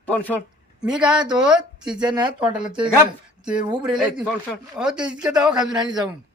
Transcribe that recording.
तोंड सोड. मी काय तो तिच्या ना तोंडाला ते गप. ते उभरेले. ए, तोंड सोड. हो, ते इतके दवाखान्यातून आली जाऊन.